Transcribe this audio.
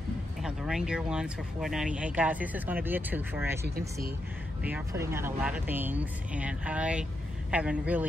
They have the reindeer ones for $4.98. Guys, this is going to be a twofer, as you can see. They are putting out a lot of things, and I haven't really